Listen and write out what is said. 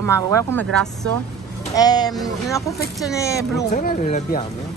Ma guarda com'è grasso. È una confezione blu. Mozzarella le abbiamo?